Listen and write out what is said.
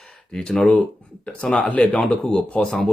ဒီကျွန်တော်တို့ စောနအလှည့်ပြောင်းတစ်ခုကိုဖော်ဆောင်ဖို့။